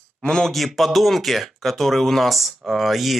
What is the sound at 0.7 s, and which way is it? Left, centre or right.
Speech, centre.